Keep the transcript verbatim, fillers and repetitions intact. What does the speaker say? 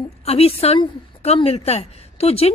अभी सन कम मिलता है, तो जिन।